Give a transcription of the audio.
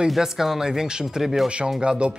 I deska na największym trybie osiąga do